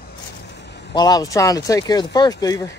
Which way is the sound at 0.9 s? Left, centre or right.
Centre.